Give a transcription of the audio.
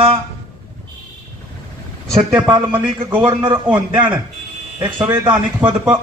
Satyapal Malik governor होंदे एक संवैधानिक पद पर।